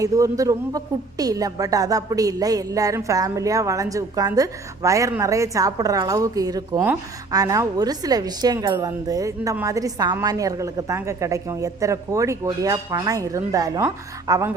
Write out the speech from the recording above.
இது வந்து ரொம்ப குட்டி இல்லை, பட் அது அப்படி இல்லை. எல்லாரும் ஃபேமிலியாக வளைஞ்சு உட்காந்து வயர் நிறைய சாப்பிட்ற அளவுக்கு இருக்கும். ஆனால் ஒரு சில விஷயங்கள் வந்து இந்த மாதிரி சாமானியர்களுக்கு தாங்க கிடைக்கும். எத்தனை கோடி கோடியாக பணம் இருந்தாலும் அவங்க.